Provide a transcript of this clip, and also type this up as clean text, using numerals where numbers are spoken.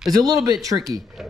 It's a little bit tricky.